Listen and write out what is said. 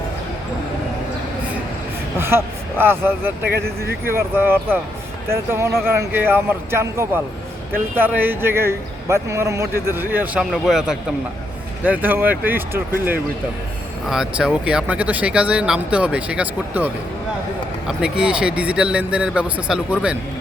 5,000 টাকা যদি বিক্রি করতে পারতাম তাহলে তো মনে করেন কি আমার চান কপাল, তাহলে তার এই জায়গায় বাইতুল মোকাররম মসজিদের ইয়ের সামনে বয়া থাকতাম না, তাহলে তো একটা স্টোর খুললেই বইতাম। আচ্ছা, ওকে। আপনাকে তো সেই কাজে নামতে হবে, সেই কাজ করতে হবে। আপনি কি সেই ডিজিটাল লেনদেনের ব্যবস্থা চালু করবেন?